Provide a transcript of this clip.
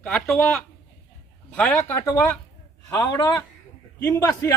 কাটোয়া ভায়া কাটোয়া, হাওড়া কিংবা।